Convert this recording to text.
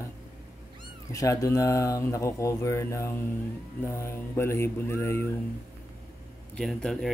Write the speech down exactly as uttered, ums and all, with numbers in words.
Masyado nang nako-cover ng, ng balahibo nila yung genital area.